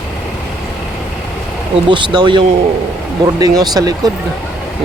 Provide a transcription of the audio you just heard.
Ubos daw yung boarding house sa likod.